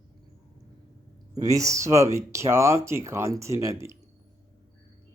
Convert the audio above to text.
విశ్వవిఖ్యాతి కాంచినది.